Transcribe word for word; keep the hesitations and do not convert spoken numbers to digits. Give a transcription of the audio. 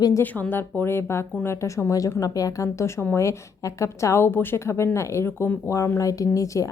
যে সন্ধ্যার পরে বা কোনো একটা সময় যখন আপনি একান্ত সময়ে এক কাপ চাও বসে খাবেন না এরকম ওয়ার্ম লাইটের নিচে।